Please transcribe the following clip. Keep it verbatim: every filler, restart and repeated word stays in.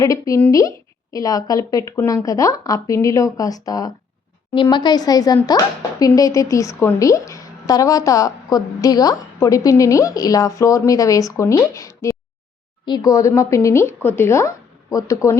Already పిండి ఇలా కలిపి పెట్టుకున్నాం కదా, ఆ పిండిలో కాస్త నిమ్మకాయ సైజ్ అంతా పిండి అయితే తీసుకోండి. తర్వాత కొద్దిగా పొడి పిండిని ఇలా ఫ్లోర్ మీద వేసుకొని ఈ గోధుమ పిండిని కొద్దిగా ఒత్తుకొని.